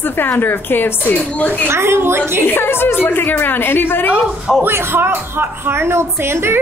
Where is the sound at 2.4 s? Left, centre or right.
Left.